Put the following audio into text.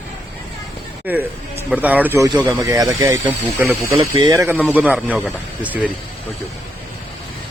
ഇവിടുത്തെ ആളോട് ചോദിച്ചു നോക്കാം നമുക്ക് ഏതൊക്കെ ഐറ്റം പൂക്കളുടെ പേരൊക്കെ നമുക്കൊന്ന് അറിഞ്ഞു നോക്കട്ടെ. ജസ്റ്റ് വരി നോക്കി നോക്കാം.